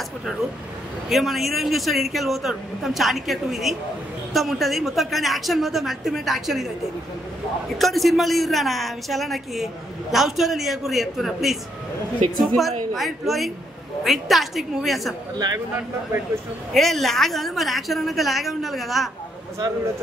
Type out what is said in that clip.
రాసుకుంటాడు. ఇక మన హీరో ఏం చేస్తాడు, ఇడికెళ్ళి పోతాడు. మొత్తం చాణక్య 2 ఇది మొత్తం ఉంటుంది మొత్తం. కానీ యాక్షన్ మొత్తం అల్టిమేట్ యాక్షన్ ఇది. అయితే ఇట్లాంటి సినిమాలు ఇర్రా నా విషయాలు నాకు లవ్ స్టోరీలు ఇవ్వకూడదు చెప్తున్నా please. Super mind blowing fantastic movie అసలు. ఏ లాగ్ అని మరి యాక్షన్ అన్నాక లాగే ఉండాలి కదా.